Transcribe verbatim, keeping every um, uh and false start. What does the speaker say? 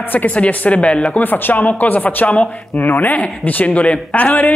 Che sa di essere bella, come facciamo? Cosa facciamo? Non è dicendole: amore.